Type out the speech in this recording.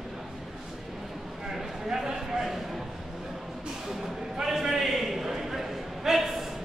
All right, we have that? All right. Fighters ready. Fence.